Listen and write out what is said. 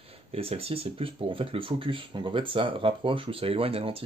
Et celle-ci, c'est plus pour en fait le focus. Donc en fait, ça rapproche ou ça éloigne la lentille.